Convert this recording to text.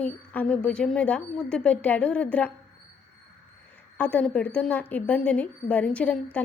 ఆమె భుజం మీద ముద్దు పెట్టాడు రుద్ర. అతను పెడుతున్న ఇబ్బందిని భరించడం తన.